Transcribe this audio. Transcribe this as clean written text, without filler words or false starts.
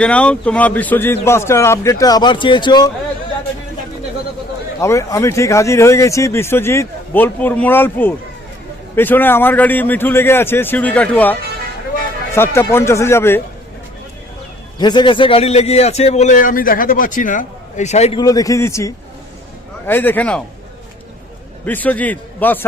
নাও, তোমরা বিশ্বজিৎ বাসটার আপডেটটা আবার চেয়েছো, আমি ঠিক হাজির হয়ে গেছি বিশ্বজিৎ, বোলপুর মুরালপুর। পেছনে আমার গাড়ি মিঠু লেগে আছে, সিউড়ি কাটুয়া, 7:50-এ যাবে। ঘেসে ঘেসে গাড়ি লেগে আছে বলে আমি দেখাতে পাচ্ছি না, এই সাইডগুলো দেখিয়ে দিচ্ছি। এই দেখে নাও বিশ্বজিৎ বাস।